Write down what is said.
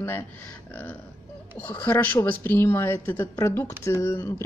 Хорошо воспринимает этот продукт.